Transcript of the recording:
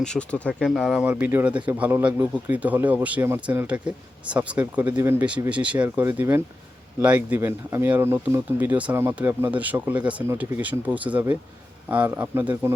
সুস্থ থাকেন। আর আমার ভিডিওটা দেখে ভালো লাগলে, উপকৃত হলে অবশ্যই আমার চ্যানেলটাকে সাবস্ক্রাইব করে দিবেন, বেশি বেশি শেয়ার করে দিবেন, লাইক দিবেন। আমি আরও নতুন নতুন ভিডিও ছাড়া মাত্রই আপনাদের সকলের কাছে নোটিফিকেশন পৌঁছে যাবে। আর আপনাদের কোনো